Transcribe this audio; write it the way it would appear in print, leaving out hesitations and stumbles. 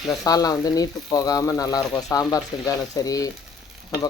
இந்த சால்னா வந்து நீத்து போகாமல் நல்லாயிருக்கும். சாம்பார் செஞ்சாலும் சரி, நம்ம.